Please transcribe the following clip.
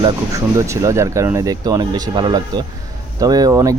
খুব সুন্দর ছিল, যার কারণে দেখতে অনেক বেশি ভালো লাগতো। তবে অনেক।